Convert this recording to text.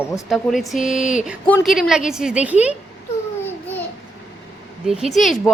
অবস্থা করেছে। কোন ক্রিম লাগিয়েছিস দেখি? দেখেছিস?